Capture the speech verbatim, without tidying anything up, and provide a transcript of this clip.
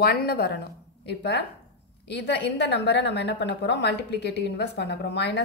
ஒன்று வரணும். இப்போ இதை இந்த நம்பரை நம்ம என்ன பண்ண போகிறோம்? மல்டிப்ளிகேட்டிவ் இன்வெர்ஸ் பண்ண போகிறோம். மைனஸ்.